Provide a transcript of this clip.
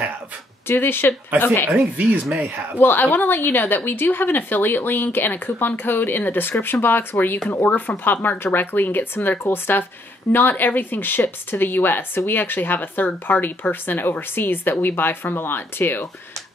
Have. Do they ship? I think these may have. Well, I want to let you know that we do have an affiliate link and a coupon code in the description box where you can order from PopMart directly and get some of their cool stuff. Not everything ships to the U.S., so we actually have a third-party person overseas that we buy from a lot, too.